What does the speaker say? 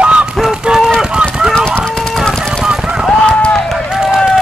2-4! 2-4!